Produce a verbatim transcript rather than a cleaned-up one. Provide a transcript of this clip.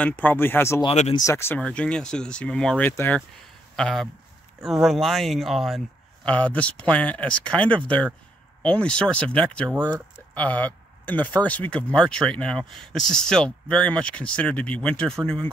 And probably has a lot of insects emerging. Yeah, so there's even more right there. Uh, relying on uh, this plant as kind of their only source of nectar. We're uh, in the first week of March right now. This is still very much considered to be winter for New England.